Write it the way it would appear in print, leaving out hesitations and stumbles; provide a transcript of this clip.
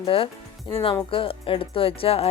ഇനി നമുക്ക് എടുത്തു വെച്ച